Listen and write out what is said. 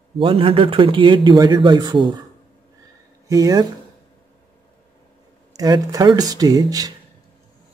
128 divided by 4. Here at third stage.